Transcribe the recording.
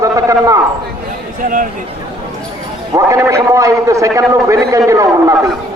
జత కన్నా 1 నిమిషము 5 సెకండ్లు వెనుకంజలో ఉన్నది.